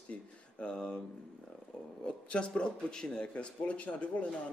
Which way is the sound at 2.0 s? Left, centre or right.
Left.